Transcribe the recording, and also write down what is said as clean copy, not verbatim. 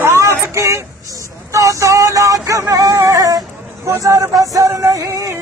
आपकी तो 2 लाख में गुजर बसर नहीं।